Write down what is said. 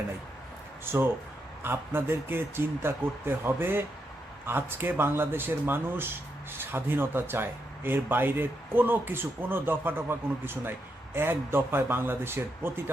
নাই। সো আপনাদেরকে চিন্তা করতে হবে, আজকে বাংলাদেশের মানুষ স্বাধীনতা চায়, এর বাইরে কোনো কিছু, কোনো দফা টফা কোনো কিছু নাই। এক দফায় বাংলাদেশের প্রতিটা